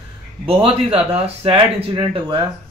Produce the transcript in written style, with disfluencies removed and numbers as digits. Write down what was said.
बहुत ही ज़्यादा sad incident हुआ है।